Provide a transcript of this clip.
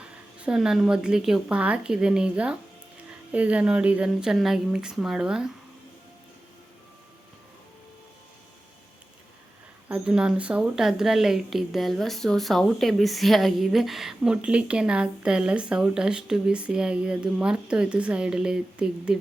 So ನಾನು ಮೊದಲಿಗೆ ಉಪ್ಪು ಹಾಕಿದ್ದೇನೆ. ಈಗ ನೋಡಿ, ಇದನ್ನು ಚೆನ್ನಾಗಿ ಮಿಕ್ಸ್ ಮಾಡುವ. ಅದು ನಾನು ಸೌಟು ಅದರಲ್ಲೇ ಇಟ್ಟಿದ್ದೆ ಅಲ್ವಾ, ಸೊ ಸೌಟೆ ಬಿಸಿಯಾಗಿದೆ, ಮುಟ್ಲಿಕ್ಕೇನು ಆಗ್ತಾಯಿಲ್ಲ, ಸೌಟು ಅಷ್ಟು ಬಿಸಿಯಾಗಿದೆ. ಅದು ಮರ್ತೋಯ್ತು ಸೈಡಲ್ಲಿ ತೆಗೆದಿಡ್ಲಿಕ್ಕೆ.